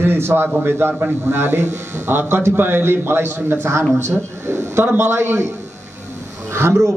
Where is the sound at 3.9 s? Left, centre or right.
Right.